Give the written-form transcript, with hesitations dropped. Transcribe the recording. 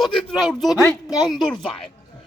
যদি বন্দর যায়।